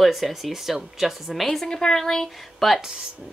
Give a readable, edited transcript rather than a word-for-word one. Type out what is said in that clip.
Although Circe is still just as amazing apparently, but